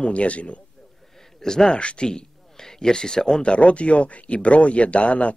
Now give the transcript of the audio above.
Njezinu. Znaš ti, jer si se onda rodio i broj je dana.